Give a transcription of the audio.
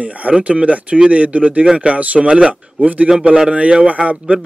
Xarunta madaxtooyada ee dowlad deegaanka Soomaalida. Wafdigan ballaaran ayaa waxaa.